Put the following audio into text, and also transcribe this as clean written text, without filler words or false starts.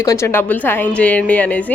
కొంచెం డబ్బులు సాయం చేయండి అనేసి.